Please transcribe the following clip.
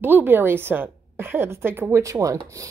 Blueberry scent. I had to think of which one.